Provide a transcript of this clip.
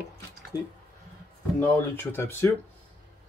Now let you tepsi.